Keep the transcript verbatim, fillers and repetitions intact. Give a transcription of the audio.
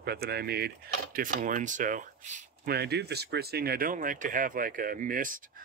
But then I made different ones. So when I do the spritzing, I don't like to have like a mist.